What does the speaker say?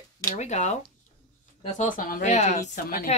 There we go. That's awesome. I'm ready to eat some money.